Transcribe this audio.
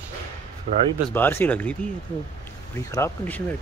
Ferrari बस बाहर से लग रही थी, ये तो बड़ी ख़राब कंडीशन में।